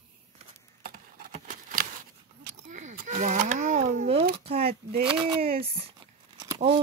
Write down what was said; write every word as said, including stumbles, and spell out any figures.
Wow, look at this. Oh.